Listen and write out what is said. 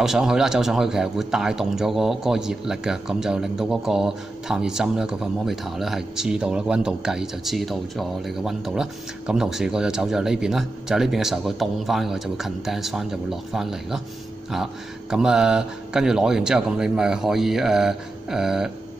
上去啦，走上去其實會帶動咗嗰個熱力嘅，咁就令到嗰個探熱針咧，個 thermometer 咧係知道啦，溫度計就知道咗你嘅溫度啦。咁同時佢就走咗呢邊啦，就呢邊嘅時候佢凍翻，佢就會 condense 翻，就會落翻嚟啦。啊，咁啊，跟住攞完之後，咁你咪可以。